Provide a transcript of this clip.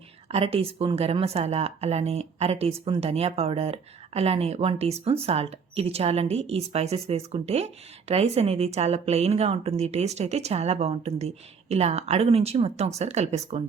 అర tea spoon garam masala, అలానే అర టీ స్పూన్ ధనియా పౌడర్, అలానే 1 tea spoon salt. ఇవి చాలండి. ఈ స్పైసెస్ వేసుకుంటే రైస్ అనేది చాలా ప్లెయిన్గా ఉంటుంది, టేస్ట్ అయితే చాలా బాగుంటుంది. ఇలా అడుగు నుంచి మొత్తం ఒకసారి కలిపేసుకోండి.